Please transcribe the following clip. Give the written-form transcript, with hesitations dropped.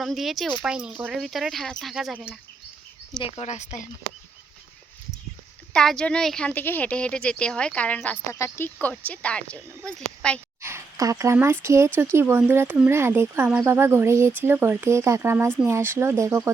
গরম দিয়েছে, উপায় নেই, ঘরের ভিতরে থাকা যাবে না। দেখো রাস্তায়, তার জন্য এখান থেকে হেঁটে হেঁটে যেতে হয়, কারণ রাস্তাটা ঠিক করছে তার জন্য, বুঝলি? বাই। কাঁকড়া মাছ খেয়েছো কি বন্ধুরা তোমরা? দেখো আমার বাবা ঘরে গিয়েছিল, ঘর থেকে কাঁকড়া মাছ নিয়ে আসলো। দেখো।